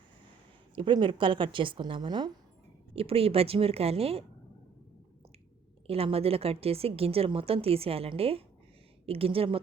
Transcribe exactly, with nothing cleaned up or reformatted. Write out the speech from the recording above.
ఇప్పుడు మిరపకాయలు కట్ చేసుకుందాం మనం. ఇప్పుడు ఈ బజ్జి మిరపకాయల్ని ఇలా మధ్యలో కట్ చేసి గింజలు మొత్తం తీసేయాలండి. ఈ గింజలు మొత్తం.